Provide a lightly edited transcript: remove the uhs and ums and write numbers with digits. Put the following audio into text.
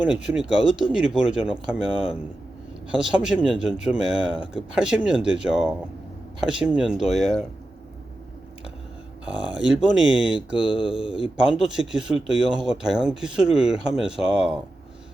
주니까 어떤 일이 벌어져 놓고 하면 한 30년 전쯤에 그 80년대죠. 80년도에 일본이 그 반도체 기술도 이용하고 다양한 기술을 하면서.